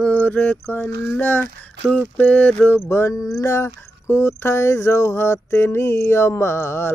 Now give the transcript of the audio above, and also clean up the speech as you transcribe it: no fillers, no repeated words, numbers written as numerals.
রে কন্যা রূপের বন্যা, কোথায় যাও হাতে নিয়া মাল।